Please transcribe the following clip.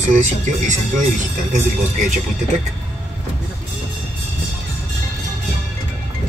De sitio y centro de visitantes del Bosque de Chapultepec.